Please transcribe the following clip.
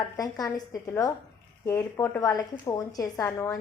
అర్థంకాని స్థితిలో air port వాళ్ళకి phone చేశాను.